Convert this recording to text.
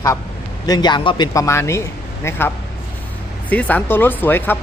ครับ เรื่องยางก็เป็นประมาณนี้นะครับ สีสันตัวรถสวยครับ